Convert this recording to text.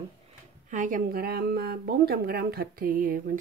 200 gram, 400 gram thịt thì mình.